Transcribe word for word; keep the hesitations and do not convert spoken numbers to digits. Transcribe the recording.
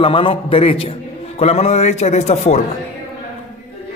La mano derecha. Con la mano derecha de esta forma.